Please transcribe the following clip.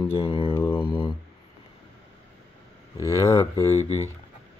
In here a little more. Yeah, baby.